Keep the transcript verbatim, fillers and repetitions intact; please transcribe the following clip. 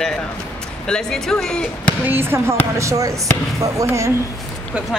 But let's get to it. Please come home on the shorts. Fuck with him. Quit playing.